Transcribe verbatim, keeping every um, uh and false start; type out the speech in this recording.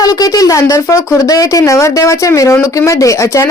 तालुक्यातील धांदरफळ खुर्द येथे नवरदेवाच्या मिरवणुकीमध्ये अचानक.